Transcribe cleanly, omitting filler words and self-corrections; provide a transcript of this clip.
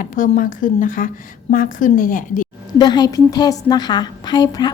เพิ่มมากขึ้นนะคะ มากขึ้นเลยแหละ The High Priestess นะคะไพ่พระ